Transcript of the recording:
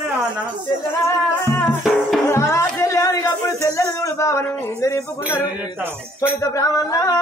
చెల్లెలానికి అప్పుడు చెల్లెలు చూడు బావను నింపుకున్నారు. తొలిత బ్రాహ్మణ.